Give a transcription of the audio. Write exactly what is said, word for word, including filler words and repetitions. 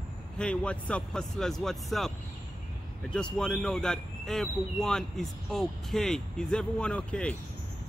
Hey, what's up, hustlers? What's up? I just want to know that everyone is okay. Is everyone okay?